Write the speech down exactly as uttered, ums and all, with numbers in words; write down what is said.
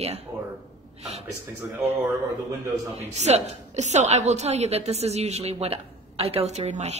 Yeah. Or I don't know, basically things like that. Or, or, or the windows not being sealed. So, so I will tell you that this is usually what I go through in my